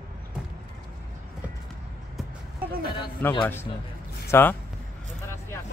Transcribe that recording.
No właśnie. Co?